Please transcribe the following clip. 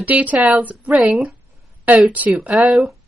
Details, ring 020.